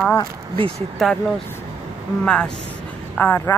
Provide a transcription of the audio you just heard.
A visitarlos más. A.